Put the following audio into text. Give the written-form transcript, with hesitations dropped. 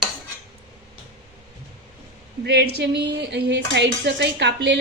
ब्रेडचे मी हे साईडचं काही कापलेलं.